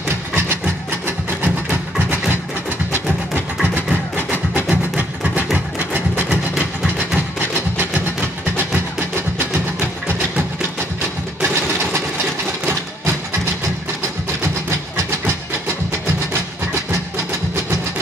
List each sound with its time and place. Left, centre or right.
1.0 s a sound: right
2.9 s music: right
4.3 s music: right
5.9 s a sound: right
6.5 s train: centre
11.4 s sewing machine: right